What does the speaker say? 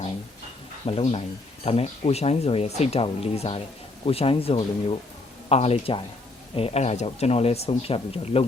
မလုပ်နိုင်ဘူး။ဒါပေမဲ့ကိုရှိုင်းစော်ရဲ့စိတ်ဓာတ်ကိုလေးစားတယ်ကိုရှိုင်းစော်လိုမျိုးအားလဲကြတယ်အဲအဲ့ဒါကြောင့်ကျွန်တော်လဲဆုံးဖြတ်ပြီးတော့လုပ်။